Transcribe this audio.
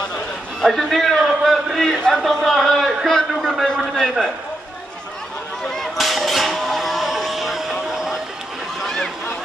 Hij zit nu nog op 3 en zal daar genoegen mee moeten nemen.